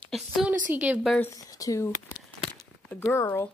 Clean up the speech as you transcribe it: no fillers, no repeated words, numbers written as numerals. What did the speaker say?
As soon as he gave birth to a girl,